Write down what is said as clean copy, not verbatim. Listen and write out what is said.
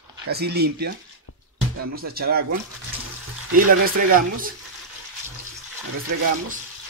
Casi limpia. Le vamos a echar agua y la restregamos. La restregamos.